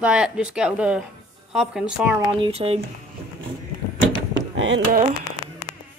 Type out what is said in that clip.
That, just go to Hopkins Farm on YouTube. And